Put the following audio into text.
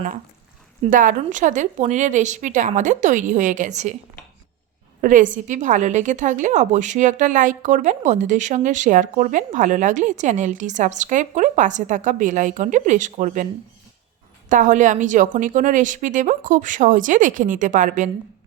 না। দারুণ স্বাদের পনিরের রেসিপিটা আমাদের তৈরি হয়ে গেছে। রেসিপি ভালো লেগে থাকলে অবশ্যই একটা লাইক করবেন, বন্ধুদের সঙ্গে শেয়ার করবেন। ভালো লাগলে চ্যানেলটি সাবস্ক্রাইব করে পাশে থাকা বেল আইকনটি প্রেস করবেন। তাহলে আমি যখনই কোনো রেসিপি দেব খুব সহজে দেখে নিতে পারবেন।